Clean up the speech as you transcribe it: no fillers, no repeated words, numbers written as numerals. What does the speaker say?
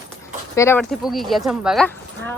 વેરાવળથી પૂગી ગયા જમવા કા?